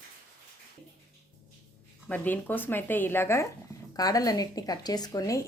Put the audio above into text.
మరి దీనికోసం అయితే ఇలాగా కాడలన్నింటినీ కట్ చేసుకొని.